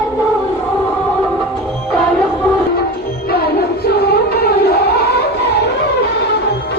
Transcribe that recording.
కనుచూపులో.